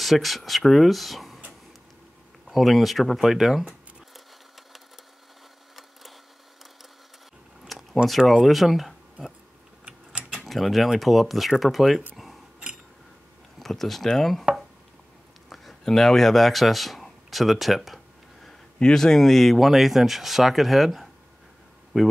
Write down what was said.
6 screws holding the stripper plate down. Once they're all loosened, kind of gently pull up the stripper plate, put this down, and now we have access to the tip. Using the 1/8 inch socket head, we